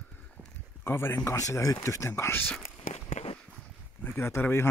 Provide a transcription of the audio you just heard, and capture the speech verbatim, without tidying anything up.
Kaverin kanssa ja hyttysten kanssa. Ei kyllä tarvii ihan.